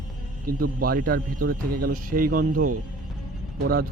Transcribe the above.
কিন্তু বাড়িটার ভেতরে থেকে গেল সেই গন্ধ, পোড়া।